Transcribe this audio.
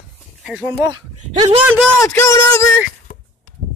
Here's one ball. Here's one ball. It's going over.